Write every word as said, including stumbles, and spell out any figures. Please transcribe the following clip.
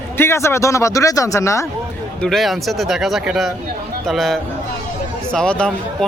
ঠিক আছে ভাই, ধন্যবাদ। দুটাই তো আনছেন না? দুটাই আনছে। তো দেখা যাক এটা তাহলে চাওয়া দাম।